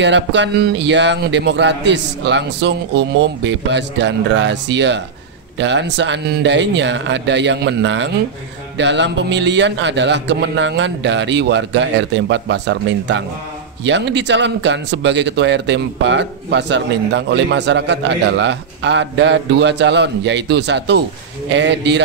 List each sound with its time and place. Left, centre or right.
0.0 s speech: right